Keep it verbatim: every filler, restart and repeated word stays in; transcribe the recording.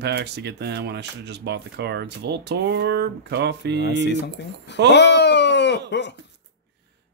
Packs to get them when I should have just bought the cards. Voltorb, Koffing. I see something? Oh!